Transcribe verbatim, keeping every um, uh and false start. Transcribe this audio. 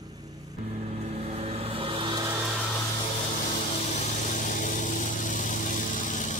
(no speech)